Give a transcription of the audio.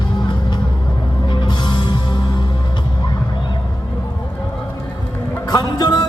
간절한.